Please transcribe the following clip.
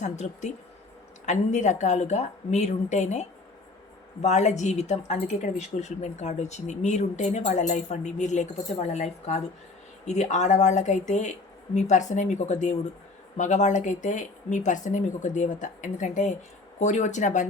సంతృప్తి, అన్ని రకాలుగా మీరుంటేనే వాళ్ళ జీవితం. అందుకే ఇక్కడ wish fulfilment card వచ్చింది. మీరుంటేనే వాళ్ళ లైఫ్ అండి, మీరు లేకపోతే వాళ్ళ లైఫ్ కాదు. ఇది ఆడవాళ్ళకైతే మీ పర్సనే మీకు ఒక దేవుడు, మగవాళ్ళకైతే మీ పర్సనే మీకు ఒక దేవత. ఎందుకంటే కోరి వచ్చిన బంధం.